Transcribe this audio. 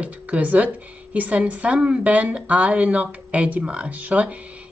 Között, hiszen szemben állnak egymással.